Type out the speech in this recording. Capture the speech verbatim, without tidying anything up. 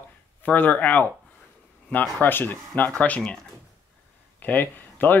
Further out, not crushing it, not crushing it. Okay. The other